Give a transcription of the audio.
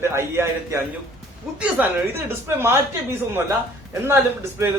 5500. പുതിയ സാധനം. ഇത് ഡിസ്പ്ലേ മാറ്റിയ പീസ് ഒന്നുമല്ല, എന്നാലും ഡിസ്പ്ലേയിൽ.